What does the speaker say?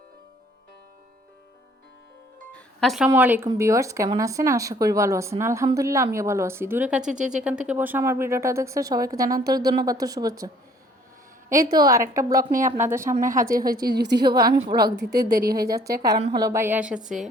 আসসালামু আলাইকুম ভিউয়ার্স, কেমন আছেন? আশা করি ভালো আছেন। আলহামদুলিল্লাহ আমিও ভালো আছি। দূরে কাছে যে যেখান থেকে বসে আমার ভিডিওটা দেখছে সবাইকে জানান আন্তরিক ধন্যবাদ ও শুভেচ্ছা। এই তো আরেকটা ব্লগ নিয়ে আপনাদের সামনে হাজির হয়েছি। যদিও বা আমি ব্লগ দিতে দেরি হয়ে যাচ্ছে, কারণ হলো ভাইয়া এসেছে।